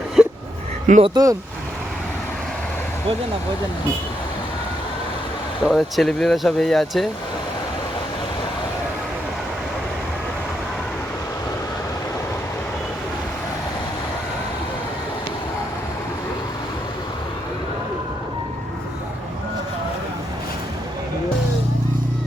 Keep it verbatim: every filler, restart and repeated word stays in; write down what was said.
নতুন বোঝে না, বোঝে না। তোমাদের ছেলেপিলেরা সব এই আছে।